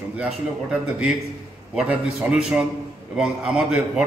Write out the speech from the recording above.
যে আসলে what are the risk, what are the solution এবং আমাদের।